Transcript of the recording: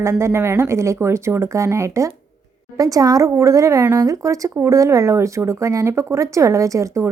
വെള്ളം തന്നെ വേണം ഇതിലേക്ക് ഒഴിച്ചു കൊടുക്കാനായിട്ട്. അല്പം ചാറ് കൂടുതൽ വേണമെങ്കിൽ കുറച്ച് കൂടുതൽ വെള്ളം ഒഴിച്ചു കൊടുക്കുക. ഞാനിപ്പോൾ കുറച്ച് വെള്ളമേ ചേർത്ത്.